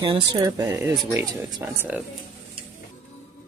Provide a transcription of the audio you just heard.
Canister, but it is way too expensive.